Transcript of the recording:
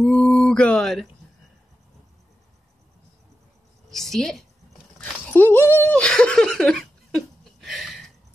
Oh God. You see it? Ooh.